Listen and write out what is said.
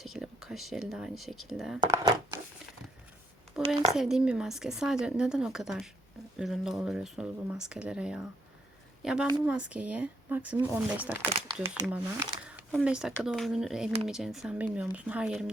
Şekilde bu kaş jeli de aynı şekilde. Bu benim sevdiğim bir maske. Sadece neden o kadar ürün dolduruyorsunuz bu maskelere ya? Ya ben bu maskeyi maksimum 15 dakika tutuyorsun bana. 15 dakikada o ürünü emilmeyeceğini sen bilmiyor musun? Her yerimde.